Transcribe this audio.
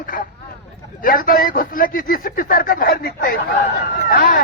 खा. एकदा हे घुसलं की जेसीबी सारखंच बाहेर निघतंय. हा.